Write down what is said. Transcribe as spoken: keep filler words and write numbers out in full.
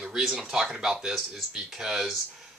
The reason I'm talking about this is because